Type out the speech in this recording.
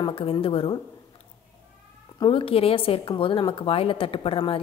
நமக்கு வெந்து வரும். முழு கீரையாக சேர்க்கும்போது நமக்கு வாயில் தட்டுப்படுற மாதிரி.